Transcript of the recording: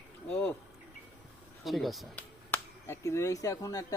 ও ঠিক আছে, 1 কেজি হয়ে গেছে এখন একটা।